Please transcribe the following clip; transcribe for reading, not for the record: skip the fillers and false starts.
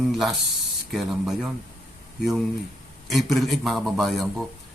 Last, kailan ba yon? Yung April 8, mga kababayan ko.